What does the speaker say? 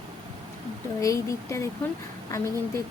তো এই দিকটা দেখুন, আমি কিন্তু।